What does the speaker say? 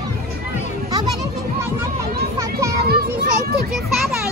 Agora a gente vai na frente, só que é um de jeito diferente.